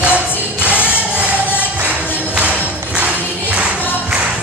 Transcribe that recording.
Together like Lego, Lego, Lego, you need it rock.